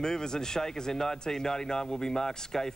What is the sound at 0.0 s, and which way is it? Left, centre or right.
Speech, left.